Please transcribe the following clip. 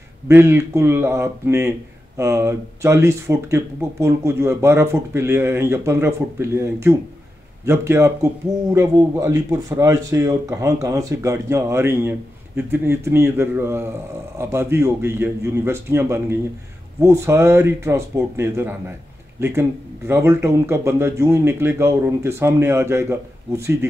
बिल्कुल आपने 40 फुट के पुल को जो है 12 फुट पे ले आए हैं या 15 फुट पे ले आए हैं, क्यों? जबकि आपको पूरा वो अलीपुर फराज से और कहाँ कहाँ से गाड़ियाँ आ रही हैं, इतनी इतनी इधर आबादी हो गई है, यूनिवर्सिटियाँ बन गई हैं, वो सारी ट्रांसपोर्ट ने इधर आना है। लेकिन रावल टाउन का बंदा जो ही निकलेगा और उनके सामने आ जाएगा, वो सीधी।